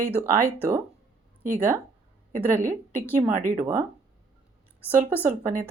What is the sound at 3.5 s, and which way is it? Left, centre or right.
Speech, centre.